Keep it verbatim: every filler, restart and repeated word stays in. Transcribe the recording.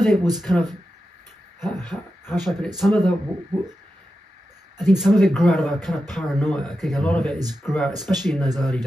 It was kind of, how, how, how should I put it? Some of the, I think some of it grew out of a kind of paranoia. I think a lot of it is grew out, especially in those early